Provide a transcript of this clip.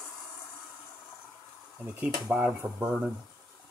And to keep the bottom from burning.